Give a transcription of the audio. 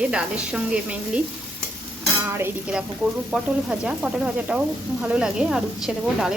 ডালের সঙ্গে মেনলি। আর এইদিকে দেখো করবো পটল ভাজা, পটল ভাজাটাও ভালো লাগে। আর উচ্ছে দেবো ডালের।